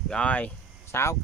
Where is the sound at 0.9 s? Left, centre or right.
Left.